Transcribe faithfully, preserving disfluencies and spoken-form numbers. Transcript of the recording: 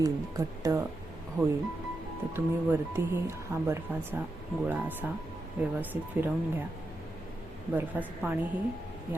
घट्ट होईल. तर तुम्ही वरतीही हा बर्फाचा गोळा असा व्यवस्थित फिरवून घ्या. बर्फाचं पाणीही.